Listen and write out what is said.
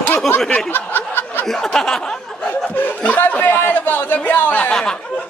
太悲哀了吧！我才不要嘞！